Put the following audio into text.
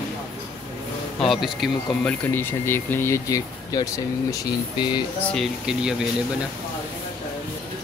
आप इसकी मुकम्मल कंडीशन देख लें। ये jet saving machine पे सेल के लिए अवेलेबल है।